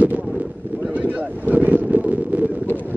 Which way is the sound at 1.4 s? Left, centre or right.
Right.